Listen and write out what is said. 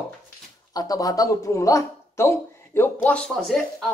A tábua já tá no prumo lá, então eu posso fazer a